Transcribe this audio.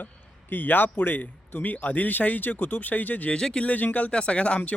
की यापुढे तुम्ही आदिलशाहीचे, कुतुबशाहीचे जे जे किल्ले जिंकाल त्या सगळ्याला आमची.